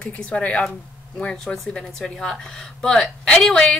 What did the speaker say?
Cookie sweater. I'm wearing short sleeve and it's already hot. But anyways.